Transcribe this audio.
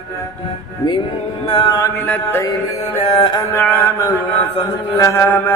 مما عملت أيدينا أنعاما فهم لها.